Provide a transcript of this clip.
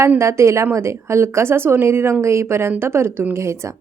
कांदा तेलामध्ये हलकासा सोनेरी रंग येईपर्यंत परतून घ्यायचा.